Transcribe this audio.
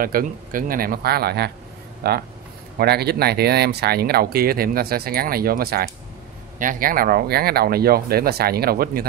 Cứng cứng anh em nó khóa lại ha. Đó. Ngoài ra cái vít này thì anh em xài những cái đầu kia thì chúng ta sẽ gắn này vô nó xài nha, gắn cái đầu này vô để chúng ta xài những cái đầu vít như thế.